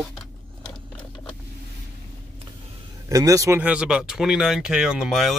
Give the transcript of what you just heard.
And this one has about 29K on the mileage.